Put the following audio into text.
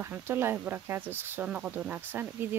Waraxmatullaahi wabarakaatu. Isku soo noqod wanaagsan. Video.